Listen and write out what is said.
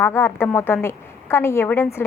బాగా అర్థమవుతుంది, కానీ ఎవిడెన్స్.